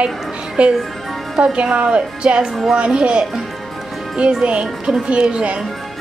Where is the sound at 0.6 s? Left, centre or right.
Right.